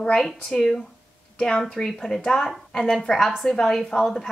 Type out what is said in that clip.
Right 2, down 3, put a dot, and then for absolute value, follow the